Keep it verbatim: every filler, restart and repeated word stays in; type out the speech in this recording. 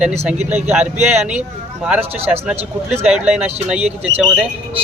त्यांनी सांगितलं की R B I आणि महाराष्ट्र शासनाची कुठलीच गाईडलाईन अशी नाही आहे की ज्याच्यामध्ये.